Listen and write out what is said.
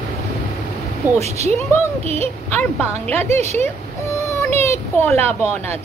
পশ্চিমবঙ্গে আর বাংলাদেশে অনেক কলাবন আছে।